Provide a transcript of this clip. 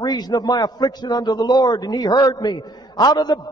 Reason of my affliction unto the Lord, and He heard me. Out of the